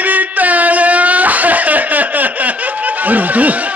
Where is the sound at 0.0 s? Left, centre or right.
Right.